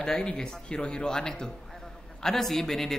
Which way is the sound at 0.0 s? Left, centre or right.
Centre.